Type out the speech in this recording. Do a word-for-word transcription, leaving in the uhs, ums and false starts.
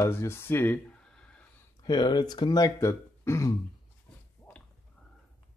As you see here, it's connected.